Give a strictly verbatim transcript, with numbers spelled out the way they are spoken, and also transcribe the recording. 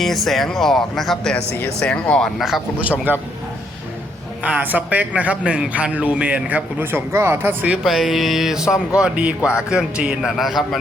แสงออกนะครับ แต่สีแสงอ่อนนะครับ คุณผู้ชมครับ อ่าสเปคนะครับ พัน ลูเมนครับคุณผู้ชมก็ถ้าซื้อไปซ่อมก็ดีกว่าเครื่องจีนนะนะครับมัน